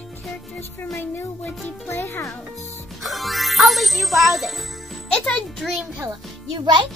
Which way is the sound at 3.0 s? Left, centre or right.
Centre.